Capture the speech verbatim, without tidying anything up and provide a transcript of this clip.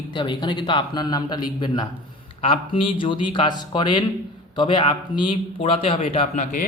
লিখতে হবে। এখানে কিন্তু আপনার নামটা লিখবেন না। আপনি যদি কাজ করেন তবে আপনি পড়াতে হবে এটা আপনাকে।